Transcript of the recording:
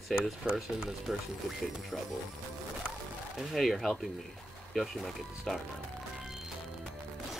Say this person could get in trouble. And hey, you're helping me. Yoshi might get the star now.